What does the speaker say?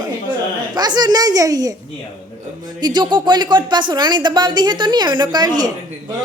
પાછો ના જ આવીએ. ઈ જો કોઈ કોટ પાછું રાણી દબાવ દી હે તો નહીં આવે, નકર આવીએ.